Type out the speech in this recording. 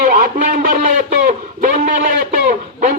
8 नोव्हेंबरला येतो, 2 मे ला येतो, पण.